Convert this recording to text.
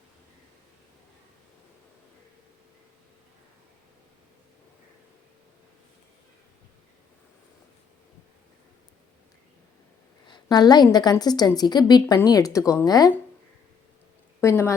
நல்லா இந்த கன்சிஸ்டன்சிக்கு பீட் பண்ணி எடுத்துக்கோங்க. இப்போ இந்த மாதிரி.